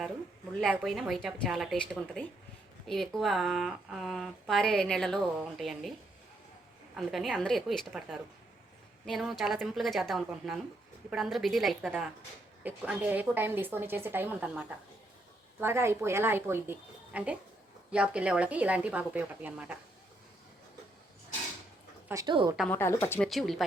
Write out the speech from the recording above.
ముళ్ళు లేకపోయినా మొయ్యి చేప చాలా టేస్ట్గా ఉంటుంది. ఇవి ఎక్కువ పారే నీళ్ళలో ఉంటాయండి, అందుకని అందరూ ఎక్కువ ఇష్టపడతారు. నేను చాలా సింపుల్గా చేద్దాం అనుకుంటున్నాను. ఇప్పుడు అందరూ బిజీ లైఫ్ కదా, ఎక్కువ అంటే ఎక్కువ టైం తీసుకొని చేసే టైం ఉంటుందన్నమాట. త్వరగా ఎలా అయిపోయిద్ది అంటే జాబ్కి వెళ్ళే వాళ్ళకి ఇలాంటివి బాగా ఉపయోగపడతాయి అన్నమాట. ఫస్ట్ టమోటాలు, పచ్చిమిర్చి, ఉల్లిపాయ.